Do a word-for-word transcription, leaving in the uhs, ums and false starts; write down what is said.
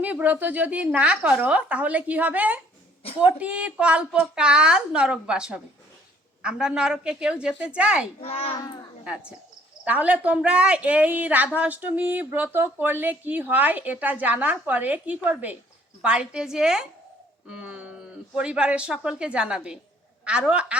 ব্রত যদি না করো তাহলে কি হবে? কোটি কল্পকাল নরকবাস হবে। আমরা নরকে কেউ যেতে চাই? আচ্ছা, তাহলে তোমরা এই রাধা অষ্টমী ব্রত করলে কি হয় এটা জানার পরে কি করবে? বাড়িতে যে পরিবারের সকলকে জানাবে, আরও।